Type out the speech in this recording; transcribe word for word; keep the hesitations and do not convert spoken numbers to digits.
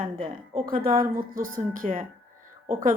De o kadar mutlusun ki, o kadar.